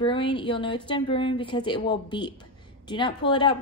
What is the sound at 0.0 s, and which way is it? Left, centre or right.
A woman's voice, centre.